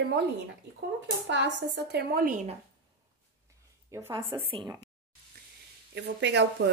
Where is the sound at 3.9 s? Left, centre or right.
Centre.